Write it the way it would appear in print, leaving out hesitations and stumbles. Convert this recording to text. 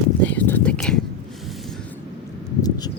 Та й ото таке. Щоб